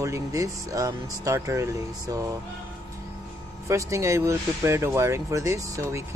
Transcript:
Installing this starter relay. So first thing, I will prepare the wiring for this so we